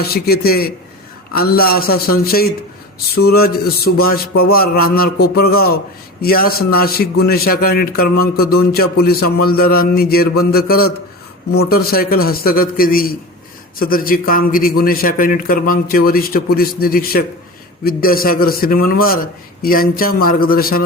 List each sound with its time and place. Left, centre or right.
0.0 s a man's voice: left